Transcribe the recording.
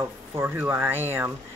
For who I am.